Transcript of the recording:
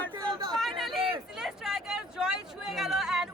Finally Sylhet strikers জয় ছুঁয়ে গেল। And